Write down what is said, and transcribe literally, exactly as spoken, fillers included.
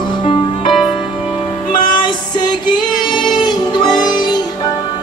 Mas seguindo em.